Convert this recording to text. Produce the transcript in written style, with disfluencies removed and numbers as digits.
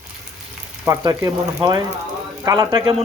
পাকটা কেমন হয়, কালারটা কেমন।